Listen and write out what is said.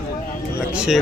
1,00,000.